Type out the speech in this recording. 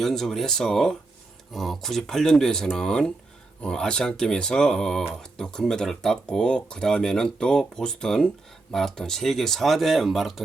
연습을 해서 98년도에서는 아시안게임에서 또 금메달을 땄고, 그 다음에는 또 보스턴 마라톤 세계 4대 마라톤.